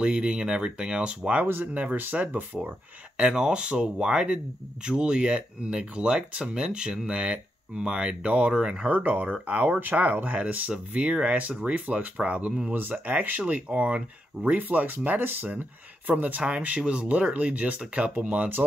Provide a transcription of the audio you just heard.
Bleeding and everything else. Why was it never said before? And also, why did Juliet neglect to mention that my daughter and her daughter, our child, had a severe acid reflux problem and was actually on reflux medicine from the time she was literally just a couple months